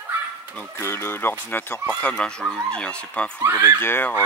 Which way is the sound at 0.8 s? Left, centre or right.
Left.